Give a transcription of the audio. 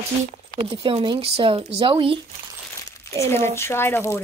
With the filming, so Zoe is gonna try to hold it.